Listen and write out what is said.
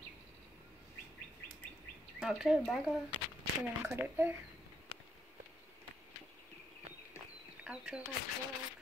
Okay, bye guys. I'm gonna cut it there. Outro, outro, outro.